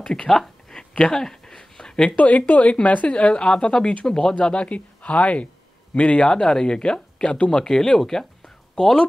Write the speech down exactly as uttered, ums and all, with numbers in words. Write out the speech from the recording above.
क्या क्या है। एक तो एक तो एक मैसेज आता था बीच में बहुत ज़्यादा कि हाय मेरी याद आ रही है क्या, क्या तुम अकेले हो क्या। कॉलो।